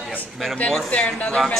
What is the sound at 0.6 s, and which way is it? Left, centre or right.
Speech, centre.